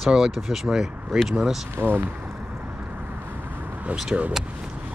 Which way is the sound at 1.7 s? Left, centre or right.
Right.